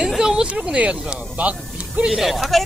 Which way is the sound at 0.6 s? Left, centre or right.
Right.